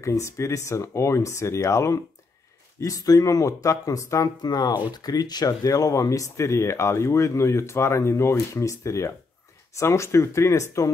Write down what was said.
Inspirisan ovim serijalom. Isto imamo ta konstantna otkrića delova misterije, ali ujedno i otvaranje novih misterija. Samo što je u 13.